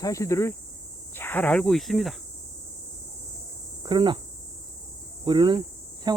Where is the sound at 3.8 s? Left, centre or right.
Centre.